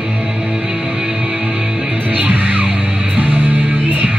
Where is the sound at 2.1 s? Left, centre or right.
Right.